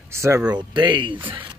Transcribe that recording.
Several days.